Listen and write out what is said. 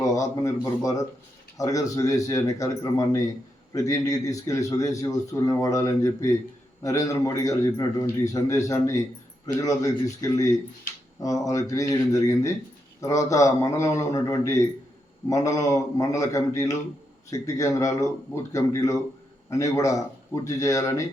ఆత్మనిర్భర్ భారత్ హర్ఘర్ స్వదేశీ అనే కార్యక్రమాన్ని ప్రతి ఇంటికి తీసుకెళ్లి స్వదేశీ వస్తువులను వాడాలని చెప్పి నరేంద్ర మోడీ గారు చెప్పినటువంటి సందేశాన్ని ప్రజల వద్దకు తీసుకెళ్లి వాళ్ళకి తెలియజేయడం జరిగింది. తర్వాత మండలంలో ఉన్నటువంటి మండల కమిటీలు, శక్తి కేంద్రాలు, బూత్ కమిటీలు అన్నీ కూడా పూర్తి చేయాలని.